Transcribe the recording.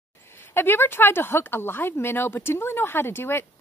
Have you ever tried to hook a live minnow but didn't really know how to do it?